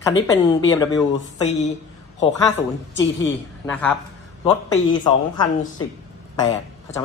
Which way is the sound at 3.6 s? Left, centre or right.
Centre.